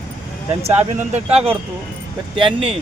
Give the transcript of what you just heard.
त्यांचं अभिनंदन का करतो? तर त्यांनी.